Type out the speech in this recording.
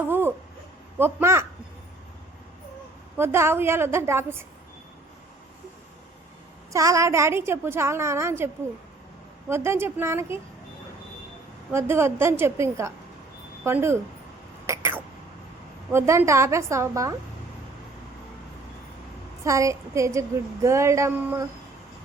ఉప్మా వద్దా? ఉయ్యాలు వద్దంటే ఆఫీస్. చాలా డాడీకి చెప్పు, చాలా నాన్న అని చెప్పు. వద్దని చెప్పు నాన్నకి. వద్దు వద్దని చెప్పు. ఇంకా పండు వద్దంటే ఆపేస్తావా బా? సరే తేజ, గుడ్ గర్ల్ అమ్మ.